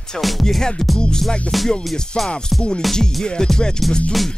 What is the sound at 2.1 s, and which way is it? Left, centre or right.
Music, left.